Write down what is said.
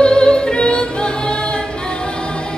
Through the night.